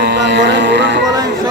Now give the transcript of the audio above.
বলেন, উরুস বলেন।